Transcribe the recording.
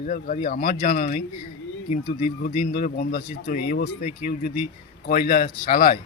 গাড়ি আমার জানা নেই, কিন্তু দীর্ঘদিন ধরে বন্ধ আছে। তো এই অবস্থায় কেউ যদি কয়লা চালায়।